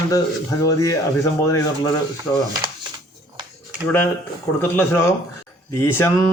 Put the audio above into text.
ഭഗവതിയെ അഭിസംബോധന ചെയ്തിട്ടുള്ളൊരു ശ്ലോകമാണ്. ഇവിടെ കൊടുത്തിട്ടുള്ള ശ്ലോകം. വീശൻ.